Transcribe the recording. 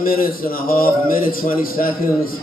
Minutes and a half, a minute 20 seconds.